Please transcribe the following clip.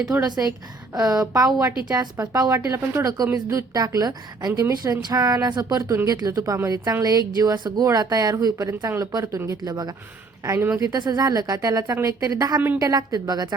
थोडंसं एक पाव वाटीच्या आसपास, पाव वाटीला पण थोडं कमीच दूध टाकलं आणि ते मिश्रण छान असं परतून घेतलं तुपामध्ये. चांगलं एक जीव असं गोळा तयार होईपर्यंत चांगलं परतून घेतलं बघा. आणि मग ते तसं झालं का त्याला चांगलं एक तरी 10 मिनटं लागतात बघा.